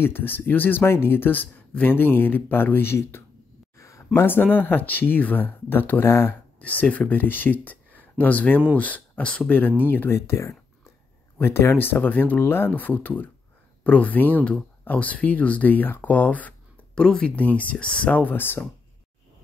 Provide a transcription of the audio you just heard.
E os ismaelitas vendem ele para o Egito. Mas na narrativa da Torá, de Sefer Bereshit, nós vemos a soberania do Eterno. O Eterno estava vendo lá no futuro, provendo aos filhos de Yaakov providência, salvação.